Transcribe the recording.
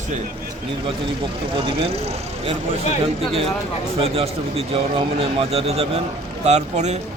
নির্বাচনী বক্তব্য দিবেন। এরপরে সেখান থেকে শহীদ রাষ্ট্রপতি জিয়াউর রহমানের মাজারে যাবেন। তারপরে।